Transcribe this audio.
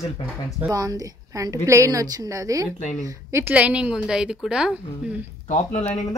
బాగుంది pant, plain వచ్చింది అది. With lining. With lining ఉందా ఇది కూడా? టాప్ లో లైనింగ్.